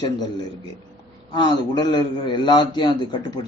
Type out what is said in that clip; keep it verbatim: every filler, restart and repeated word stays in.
உச்சந்தலையில் இருக்குது. ஆனால் அது உடலில் இருக்கிற எல்லாத்தையும் அது கட்டுப்படுத்தி.